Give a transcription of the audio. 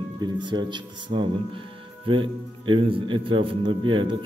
Bilgisayar çıktısını alın ve evinizin etrafında bir yerde.